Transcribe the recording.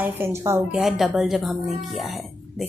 5 inch का हो गया है डबल जब हमने किया है।